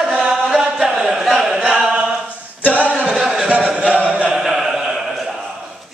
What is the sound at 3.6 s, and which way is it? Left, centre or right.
Chant, right.